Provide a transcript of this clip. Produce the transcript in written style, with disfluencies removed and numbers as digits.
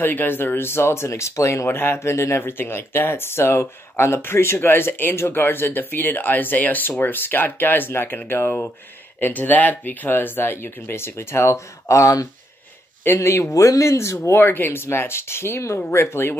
Tell you guys the results and explain what happened and everything like that. So, on the pre-show, guys, Angel Garza defeated Isaiah Swerve Scott, guys. Not going to go into that because that you can basically tell. In the Women's War Games match, Team Ripley,